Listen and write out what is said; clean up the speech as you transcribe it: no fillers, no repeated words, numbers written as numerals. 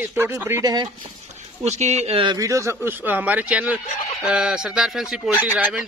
Total breed है उसकी videos उस हमारे channel Sardar fancy poultry Raiwind.